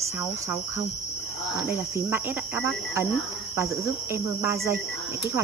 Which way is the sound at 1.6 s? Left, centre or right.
Centre.